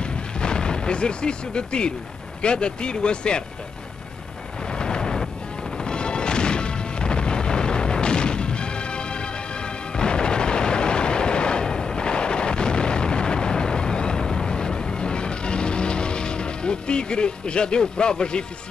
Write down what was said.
Exercício de tiro. Cada tiro acerta. O Tigre já deu provas eficientes.